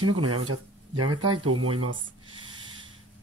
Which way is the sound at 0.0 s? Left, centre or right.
Right.